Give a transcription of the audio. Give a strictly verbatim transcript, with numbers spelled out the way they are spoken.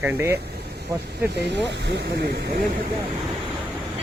ಕಂಡು first time beach ಬಂದಿವಿ. ಹೆಂಗನ್ಸುತ್ತೆ?